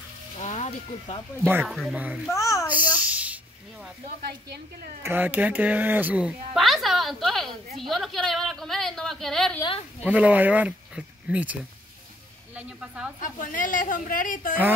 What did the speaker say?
Ah, disculpa, pues. Vaya, pues, madre. Vaya. No, cada quien que le da. Cada quien que lleve su panza, entonces, si yo lo quiero llevar a comer, él no va a querer ya. ¿Dónde lo vas a llevar, Miche? El año pasado. A ponerle sombrerito. Ah.